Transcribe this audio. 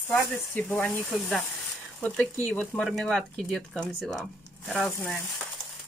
Сладостей была никогда. Вот такие вот мармеладки деткам взяла. Разные.